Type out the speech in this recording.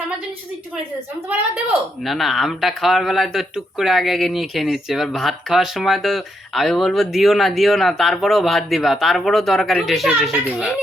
আমার জন্য শুধু একটুখানি দিয়েছো, আমি তোমার আবার দেবো? না না, আমটা খাওয়ার বেলায় তো টুক করে আগে আগে নিয়ে খেয়ে নিচ্ছে, এবার ভাত খাওয়ার সময় তো আমি বলবো দিও না দিও না, তারপরেও ভাত দিবা, তারপরেও তরকারি ঠেসে ঠেসে দিবা।